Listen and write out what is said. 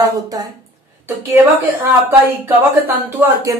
होता है। तो केवक आपका कवक तंतु और।